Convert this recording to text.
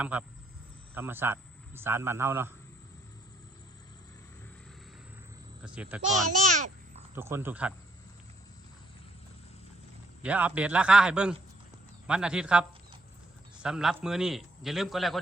ครับ ธรรมชาติอีสานบ้านเฮาเนาะ เกษตรกร ทุกคนทุกท่าน เดี๋ยวอัปเดตราคาให้เบิ่งวันอาทิตย์ครับ สำหรับมื้อนี้อย่าลืมกดไลค์กด